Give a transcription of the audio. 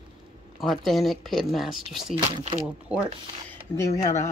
Authentic Pitmaster seasoned pulled pork. And then we have the